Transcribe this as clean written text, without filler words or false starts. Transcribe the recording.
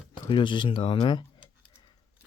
돌려주신 다음에.